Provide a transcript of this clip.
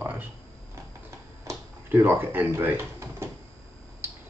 Those. Do like an NB.